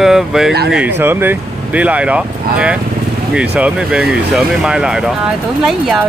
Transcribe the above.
Về nghỉ sớm đi, đi lại đó nhé. Nghỉ sớm đi, về nghỉ sớm đi, mai lại đó. Rồi tưởng lấy giờ.